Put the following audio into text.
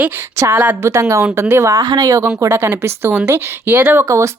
చాలా అద్భుతంగా ఉంటుంది. వాహన యోగం కూడా కనిపిస్తూ ఉంది. ఏదో ఒక వస్తువు.